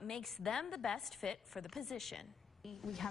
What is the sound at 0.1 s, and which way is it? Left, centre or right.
A woman's voice, centre.